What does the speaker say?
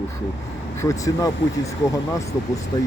Що ціна путінського наступу стає.